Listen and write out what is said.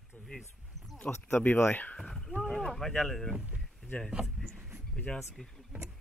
A víz. Ott a bivaj. Megy előre. Figyelj. Vigyázz ki.